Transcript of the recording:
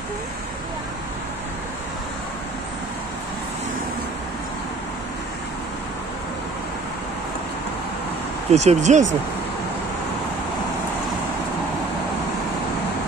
Geçebileceğiz mi?